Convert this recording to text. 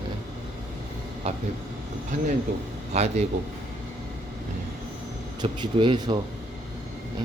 앞에 그 판넬도 봐야 되고, 접지도 해서.